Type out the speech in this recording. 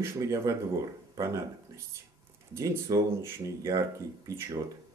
Вышел я во двор по надобности. День солнечный, яркий, печет.